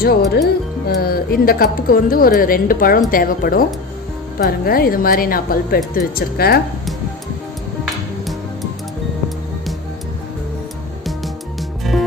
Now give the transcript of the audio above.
ஒரு இந்த கப்புக்கு வந்து ஒரு 2 பழம் தேவைப்படும். பாருங்கள், இது மாதிரி நான் பல்ப் எடுத்து வச்சுருக்கேன்.